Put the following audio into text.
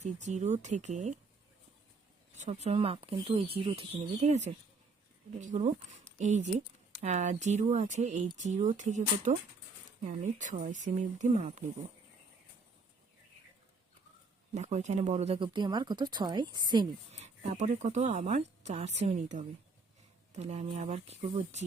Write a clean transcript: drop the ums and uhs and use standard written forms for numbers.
যে 0 থেকে সবসময় মাপ কিন্তু এই 0 থেকে নেবে, ঠিক আছে? কী করবো, এই যে 0 আছে, এই 0 থেকে কত আমি 6 সেমি অবধি মাপ নেব। দেখো এখানে বড় দাগ অবধি আমার কত 6 সেমি, তারপরে কত আমার 4 সেমি নিতে হবে। তাহলে আমি আবার কি করবো,